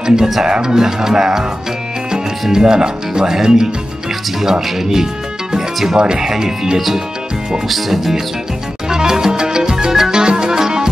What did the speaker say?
أن تعاملها مع الفنانة الوهامي اختيار جميل باعتبار حرفيته وأستاذيته.